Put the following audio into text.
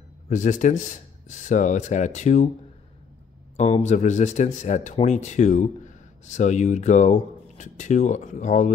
Resistance, so it's got a 2 ohms of resistance at 22. So you would go to 2 all the way.